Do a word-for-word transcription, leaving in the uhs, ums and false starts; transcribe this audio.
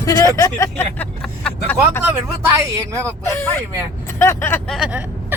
แต่ความก็เป็นผู้ตายเองแม่ก็เปิดไฟแม่